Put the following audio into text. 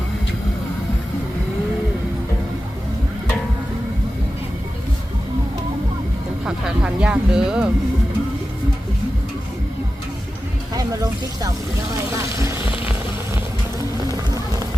เป็นผักหาทานยากเด้อ ใครมาลง TikTok ยังไงบ้าง